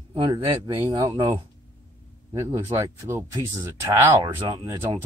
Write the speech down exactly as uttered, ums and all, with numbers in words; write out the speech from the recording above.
Under that beam, I don't know. That looks like little pieces of tile or something that's on